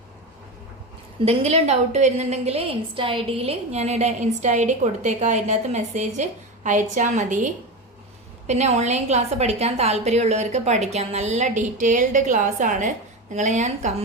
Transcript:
എന്തെങ്കിലും ഡൗട്ട് വരുന്നുണ്ടെങ്കിൽ ഇൻസ്റ്റാ ഐഡിയിൽ ഞാനിവിടെ ഇൻസ്റ്റാ ID കൊടുത്തേക്കാം, അതിന്റെ അകത്ത് മെസ്സേജ് അയച്ചാൽ മതി. പിന്നെ ഓൺലൈൻ ക്ലാസ് പഠിക്കാൻ താല്പര്യമുള്ളവർക്ക് പഠിക്കാം. നല്ല ഡീറ്റെയിൽഡ് ക്ലാസ് ആണ്. നിങ്ങളെ ഞാൻ.